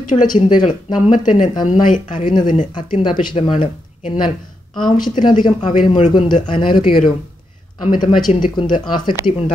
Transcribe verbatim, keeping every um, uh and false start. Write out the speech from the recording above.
ച്ചുള്ള ചിന്തകൾ നമ്മെത്തന്നെ നന്നായി അറിയുന്നതിന് അത്യന്താപേക്ഷിതമാണ്. എന്നാൽ ആവശ്യത്തിലധികം അവയിൽ മുഴുകുന്നത് അനാരോഗ്യകരവും. അമിതമായി ചിന്തിക്കുന്നത് ആസക്തി ഉണ്ടാ.